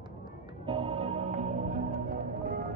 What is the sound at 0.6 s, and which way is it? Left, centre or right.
Music, right.